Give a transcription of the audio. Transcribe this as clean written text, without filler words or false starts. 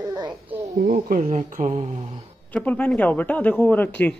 वो कर रखा। चप्पल पहन के आओ बेटा, देखो वो रखी।